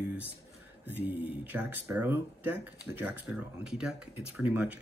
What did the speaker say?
Use the Jack Sparrow deck, the Jack Sparrow Anki deck. It's pretty much